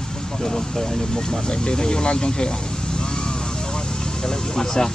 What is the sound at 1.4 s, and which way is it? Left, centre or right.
Speech, left.